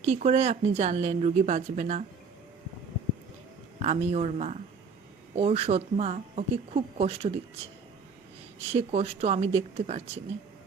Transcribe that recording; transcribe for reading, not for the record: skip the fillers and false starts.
কি করে আপনি জানলেন রুগী বাঁচবে না? আমি ওর মা। ওর সৎমা ওকে খুব কষ্ট দিচ্ছে, সে কষ্ট আমি দেখতে পারছি না।